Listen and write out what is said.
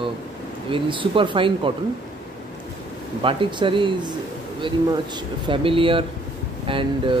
Very super fine cotton. Batik saree is very much familiar and